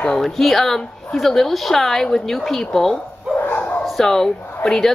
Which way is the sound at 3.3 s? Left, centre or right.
Left.